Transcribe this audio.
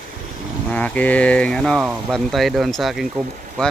Ang aking ano, bantay doon sa aking.